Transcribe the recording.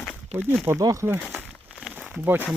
Одні подохли, бачу.